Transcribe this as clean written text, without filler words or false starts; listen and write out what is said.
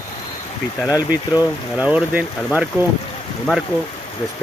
Pita el árbitro, a la orden, al marco, al marco.